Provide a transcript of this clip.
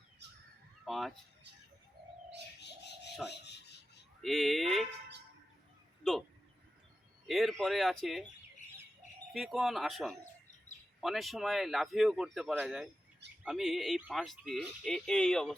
5, 6, 1, 2। এরপরে আছে ত্রিকোণ আসন। অনেক সময় লাফিয়েও করতে পারা যায়। আমি এই পাশ দিয়ে এই অবস্থা।